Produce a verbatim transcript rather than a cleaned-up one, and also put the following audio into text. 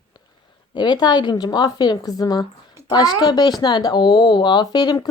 Evet Aylin'cim, aferin kızıma. Başka beş nerede? Oo, aferin.